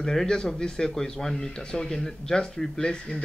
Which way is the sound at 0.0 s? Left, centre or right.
Centre.